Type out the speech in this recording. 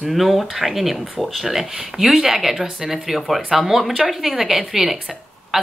No tag in it, unfortunately. Usually I get dresses in a 3 or 4XL. Majority of things I get in 3 and XL.